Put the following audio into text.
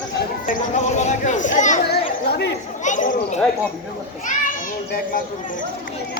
কথা বলবো না কেউ।